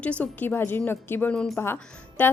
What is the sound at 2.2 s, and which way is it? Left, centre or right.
Speech, left.